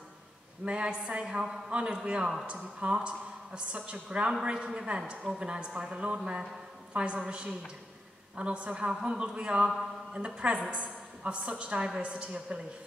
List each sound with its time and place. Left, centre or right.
0.7 s a woman's voice: right